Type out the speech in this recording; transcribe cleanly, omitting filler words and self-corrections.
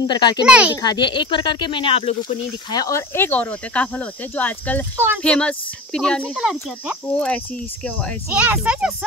प्रकार के मैंने दिखा दिए, एक प्रकार के मैंने आप लोगों को नहीं दिखाया। और एक और होता है काफल होते हैं जो आजकल फेमस कलर के होते हैं, वो ऐसी इसके ऐसी।